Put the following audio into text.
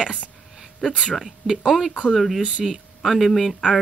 Yes, that's right. The only color you see on the men are